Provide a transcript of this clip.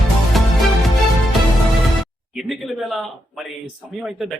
ఎన్నికల వేళ మరి సమయం అయితే.